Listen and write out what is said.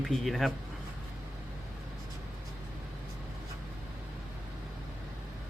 นะครับ